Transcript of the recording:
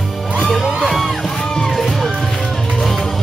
Stay over there. Stay.